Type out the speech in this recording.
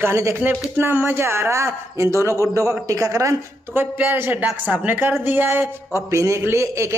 कहानी देखने में कितना मजा आ रहा है। इन दोनों गुड्डों का टीकाकरण तो कोई प्यारे से डॉक्टर साहब ने कर दिया है और पीने के लिए एक।